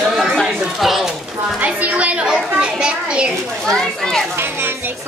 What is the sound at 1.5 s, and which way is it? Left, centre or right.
A woman's voice, right.